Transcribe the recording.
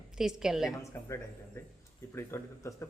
తీసుకెళ్ళా. 3 months complete అయిపోయింది. ఇప్పుడు ఈ 25th వస్తే.